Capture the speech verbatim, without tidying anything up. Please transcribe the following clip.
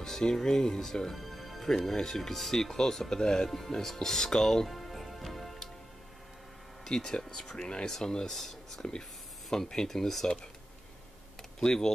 Scenery, these are pretty nice. You can see a close up of that. Nice little skull. Detail is pretty nice on this. It's gonna be fun painting this up. I believe all